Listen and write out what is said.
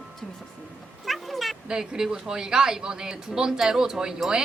재밌었습니다. 네, 그리고 저희가 이번에 두 번째로 저희 여행